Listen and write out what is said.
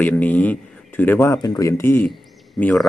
เหรียญนี้ถือได้ว่าเป็นเหรียญที่มี